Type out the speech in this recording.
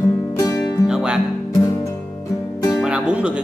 Nhỏ quạt. Bạn nào bún được thì.